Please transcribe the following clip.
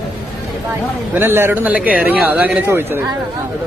ഇവനെല്ലാരോടും നല്ല കെയറിങ്, അതങ്ങനെ ചോദിച്ചത്.